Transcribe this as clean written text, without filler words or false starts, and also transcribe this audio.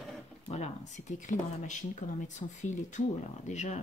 Voilà, c'est écrit dans la machine comment mettre son fil et tout. Alors déjà,